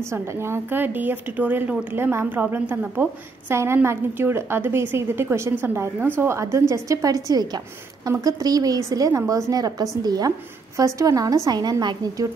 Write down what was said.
ഉണ്ട്. ഞങ്ങൾക്ക് DF tutorial നോട്ടിൽ മാം പ്രോബ്ലം തന്നപ്പോൾ sign and magnitude അത് ബേസ് ചെയ്തിട്ട് ക്വസ്റ്റ്യൻസ് ഉണ്ടായിരുന്നു. സോ അതും ജസ്റ്റ് പഠിച്ചു വയ്ക്കാം. നമുക്ക് 3 വേസിൽ നമ്പേഴ്സിനെ റെപ്രസെൻറ്റ് ചെയ്യാം. ഫസ്റ്റ് വൺ ആണ് sign and magnitude.